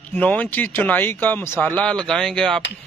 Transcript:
9 इंची चुनाई का मसाला लगाएंगे आप।